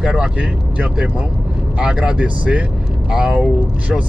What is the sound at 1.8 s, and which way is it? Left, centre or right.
Speech, right.